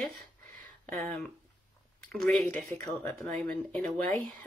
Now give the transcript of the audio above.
Really difficult at the moment in a way.